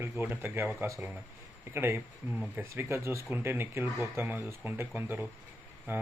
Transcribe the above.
కూడా తగ్గే అవకాశాలు ఉన్నాయి. ఇక్కడ స్పెసిఫిక్గా చూసుకుంటే నిఖిల్ గౌతమ్ చూసుకుంటే కొందరు.